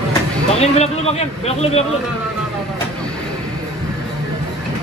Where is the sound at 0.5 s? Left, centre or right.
Centre.